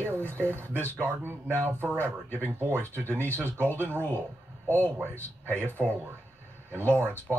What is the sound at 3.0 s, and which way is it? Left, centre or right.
Speech, left.